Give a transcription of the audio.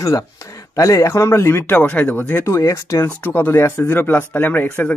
সোজা। তাহলে এখন আমরা লিমিটটা বসাই দেবো, যেহেতু x tends to কত দেওয়া আছে 0 প্লাস, তাহলে আমরা এক্স এর।